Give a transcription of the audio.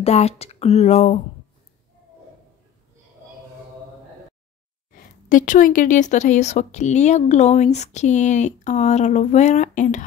That glow. The two ingredients that I use for clear glowing skin are aloe vera and